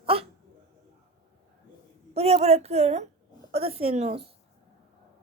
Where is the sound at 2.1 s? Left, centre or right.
Right.